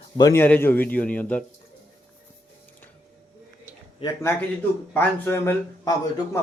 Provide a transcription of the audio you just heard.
બન્યા રહેજો વિડીયોની અંદર. એક નાખી દીધું 500 ml, ટૂંકમાં.